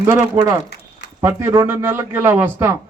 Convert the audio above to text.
అందరూ కూడా ప్రతి 2 నెలలకి ఇలా వస్తాం.